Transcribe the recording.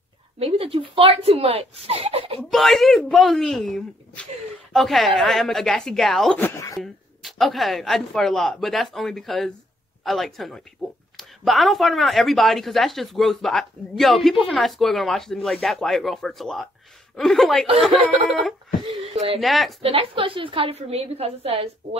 Maybe that you fart too much. Boy, she exposed me. Okay, I am a gassy gal. Okay, I do fart a lot, but that's only because I like to annoy people. But I don't fart around everybody because that's just gross. But yo, people from my school are gonna watch this and be like, that quiet girl farts a lot. Like, next. The next question is kind of for me because it says, what